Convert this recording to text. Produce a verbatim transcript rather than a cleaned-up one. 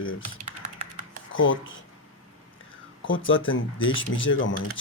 Kod. Kod zaten değişmeyecek ama hiç.